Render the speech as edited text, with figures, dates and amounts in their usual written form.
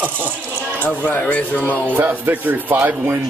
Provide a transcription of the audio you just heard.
All right, Razor Ramon. Fast victory, 5 win.